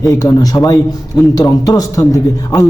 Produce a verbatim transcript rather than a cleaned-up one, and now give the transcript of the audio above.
এই কারণে সবাই অন্তর অন্তরস্থল থেকে আল্লাহ।